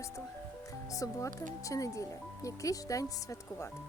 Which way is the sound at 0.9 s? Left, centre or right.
Left.